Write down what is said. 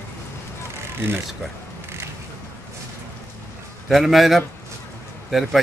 Ina sika. Tale mairap, tale.